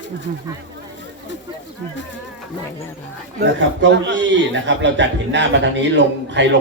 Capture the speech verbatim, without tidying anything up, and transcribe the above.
นะครับเก้าอี้นะครับ เราจัดเห็นหน้ามาทางนี้ลงใครลง